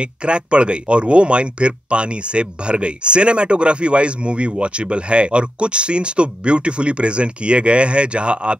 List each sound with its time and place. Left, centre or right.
0.0 s speech: right